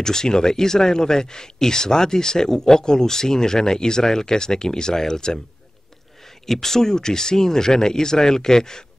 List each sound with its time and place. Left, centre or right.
0.0 s speech: left
6.4 s speech: centre